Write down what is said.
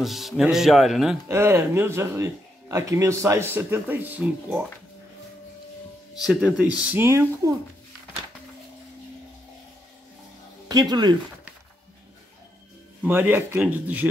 Menos diário, né? É, menos diário. Aqui, mensagem 75, ó. 75. Quinto livro. Maria Cândida de